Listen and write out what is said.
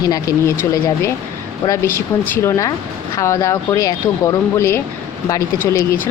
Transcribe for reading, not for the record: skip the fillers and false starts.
হেনাকে নিয়ে চলে যাবে। ওরা বেশিক্ষণ ছিল না, খাওয়া দাওয়া করে এত গরম বলে বাড়িতে চলে গিয়েছিল।